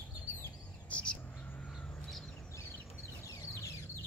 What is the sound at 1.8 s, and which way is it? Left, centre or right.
Crow, centre.